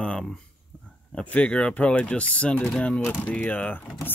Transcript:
I figure I'll probably just send it in with the